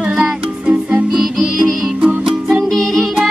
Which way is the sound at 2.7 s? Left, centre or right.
Centre.